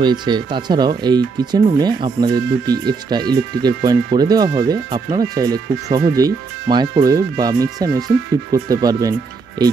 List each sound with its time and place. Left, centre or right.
0.0 s speech: centre